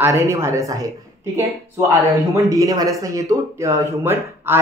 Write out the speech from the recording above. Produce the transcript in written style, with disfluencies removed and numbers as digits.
RNA virus आहे. ठीक आहे. So human DNA virus नाही आहे तो, ह्युमन.